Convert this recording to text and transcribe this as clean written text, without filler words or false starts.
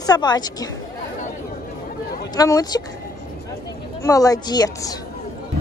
Собачки. Амурчик? Молодец.